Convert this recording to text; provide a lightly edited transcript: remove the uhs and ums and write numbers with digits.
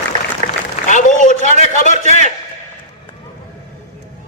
આ બહુ ઓછાને ખબર છે.